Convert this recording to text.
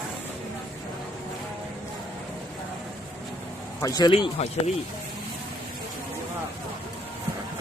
หอยเชอรี่ หอยเชอรี่